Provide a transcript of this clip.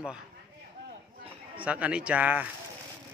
บ่ ศักดิ์อนิจจา